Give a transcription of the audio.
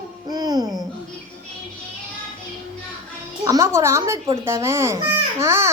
ம், அம்மாவுக்கு ஒரு ஆம்லெட் போட்டு தவேன். ஆ.